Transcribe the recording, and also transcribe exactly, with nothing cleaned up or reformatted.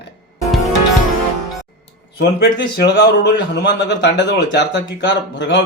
सोनपेठ ते शेळगाव रोडवरील हनुमान नगर तांड्याजवळ चारचाकी कार भरधाव.